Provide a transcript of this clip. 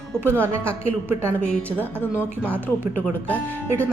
ഉപ്പെന്ന് പറഞ്ഞാൽ കക്കയിൽ ഉപ്പിട്ടാണ് വേവിച്ചത്. അത് നോക്കി മാത്രം ഉപ്പിട്ട് കൊടുക്കുക. ഇട്ട്.